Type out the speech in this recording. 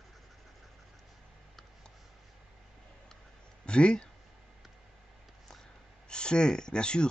V, c'est bien sûr.